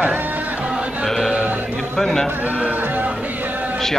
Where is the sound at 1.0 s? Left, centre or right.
Centre.